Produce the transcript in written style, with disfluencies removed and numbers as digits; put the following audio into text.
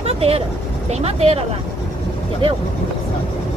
Madeira. Tem madeira lá. Entendeu?